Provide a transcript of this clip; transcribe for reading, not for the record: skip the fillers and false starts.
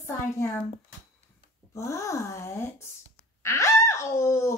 Beside him. But, ow!